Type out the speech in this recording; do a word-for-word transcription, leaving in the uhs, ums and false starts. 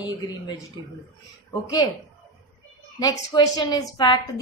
ये green vegetable. Okay, next question is fact.